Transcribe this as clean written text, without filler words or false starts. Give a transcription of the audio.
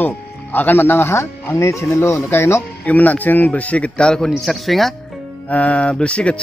Agan man·angaha, angni channel-o nikaenok. Imin an·ching bilsi gitalko nichaksoenga. Bilsi.